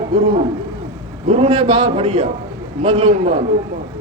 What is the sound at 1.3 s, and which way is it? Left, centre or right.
A man's voice, right.